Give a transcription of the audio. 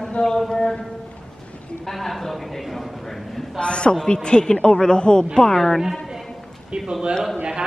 Over. I have Sophie taking over the ring. Inside. Sophie taking over the whole barn. Keep a little, yeah.